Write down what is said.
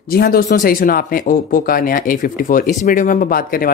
जी हाँ दोस्तों, सही सुना आपने, ओप्पो का नया A54। इस वीडियो में मैं बात करने वाला।